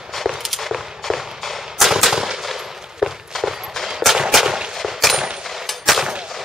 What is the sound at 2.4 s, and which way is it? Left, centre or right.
Machine gun, centre.